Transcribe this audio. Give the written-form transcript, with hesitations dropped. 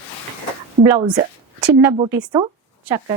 Blouse చిన్న బూటీస్తో చక్కగా.